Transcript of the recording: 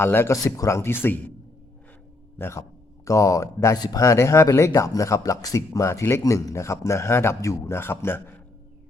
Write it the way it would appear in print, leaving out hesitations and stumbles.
และก็ 10 ครั้งที่ 4 นะครับ ก็ได้ 15 ได้ 5 เป็นเลขดับนะครับ หลัก 10 มาที่เลข 1 นะครับนะ5ดับอยู่นะครับนะ